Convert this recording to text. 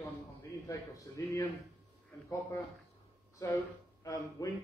On the intake of selenium and copper. So when